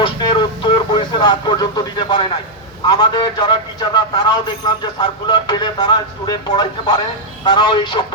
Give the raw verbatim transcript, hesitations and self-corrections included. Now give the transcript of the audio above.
প্রশ্নের উত্তর বোয়েসেল আজ পর্যন্ত দিতে পারে নাই। আমাদের যারা টিচাররা, তারাও দেখলাম যে সার্কুলার পেলে তারা স্টুডেন্ট পড়াইতে পারে, তারাও এইসব।